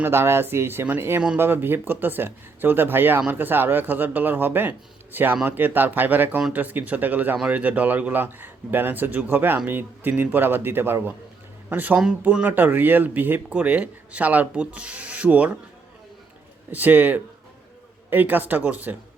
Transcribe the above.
দাঁড়ায় আছি, এই সে, মানে এমনভাবে বিহেভ করতেছে। সে বলতে, ভাইয়া আমার কাছে আরও $1000 হবে। সে আমাকে তার ফাইবার অ্যাকাউন্টের স্ক্রিনশট দেখালো যে আমার এই যে ডলারগুলো ব্যালেন্সে যোগ হবে, আমি 3 দিন পর আবার দিতে পারবো। মানে সম্পূর্ণ একটা রিয়েল বিহেভ করে শালার পুত শুয়োর সে এই কাজটা করছে।